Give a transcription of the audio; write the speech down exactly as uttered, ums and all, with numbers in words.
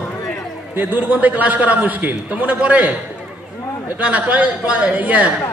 দুর্গন্ধে class করা মুশকিল। তো মনে পড়ে এটা না? ইয়ে।